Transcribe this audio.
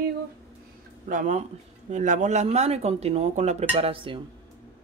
Amigos, me lavo las manos y continúo con la preparación.